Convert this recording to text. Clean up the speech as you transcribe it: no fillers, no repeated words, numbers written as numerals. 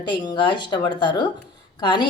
ఇంకా ఇష్టపడతారు. కానీ.